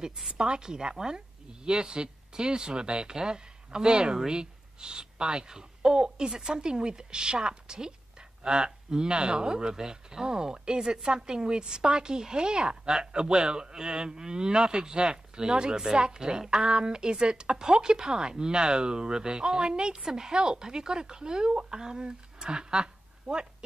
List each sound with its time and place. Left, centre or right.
0.3 s a woman's voice: right
20.0 s a woman's voice: centre
20.3 s a woman's voice: right